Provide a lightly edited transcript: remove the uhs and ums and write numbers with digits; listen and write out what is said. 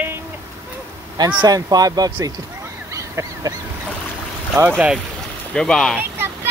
And send $5 each. Okay, goodbye.